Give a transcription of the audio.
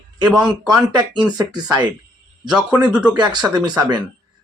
এবং contact insecticide যখনই দুটোকে একসাথে মিশাবেন,